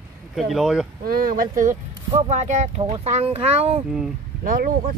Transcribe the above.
เกือบกิโลอยู่ เออมันซื้อก็พอจะโถสั่งเขา อืม แล้วลูกก็